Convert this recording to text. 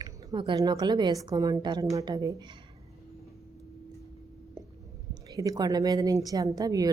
ఒకరినొకరు వేసుకోమంటారనమాట అవి. ఇది కొండ మీద నుంచి అంతా వ్యూ.